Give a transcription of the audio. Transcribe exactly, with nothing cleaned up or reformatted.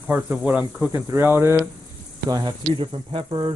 Parts of what I'm cooking throughout it. So I have three different peppers.